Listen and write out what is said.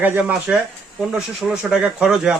যায় মাসে 1500-1600 টাকা খরচ হয়।